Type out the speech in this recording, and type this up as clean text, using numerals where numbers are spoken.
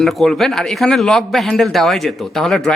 করবেন। আর এখানে লক বা হ্যান্ডেল দেওয়াই যেত, তাহলে।